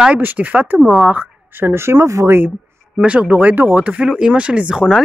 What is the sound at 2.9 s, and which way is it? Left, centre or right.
Speech, right.